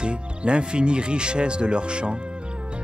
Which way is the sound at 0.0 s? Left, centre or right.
Right.